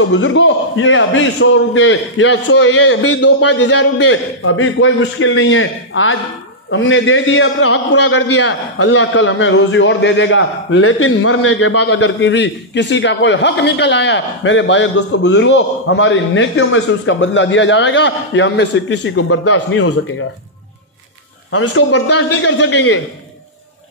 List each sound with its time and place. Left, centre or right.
0.1 s a man's voice: left
8.5 s a man's voice: left
8.9 s a man's voice: left
12.0 s a man's voice: left
21.5 s a man's voice: left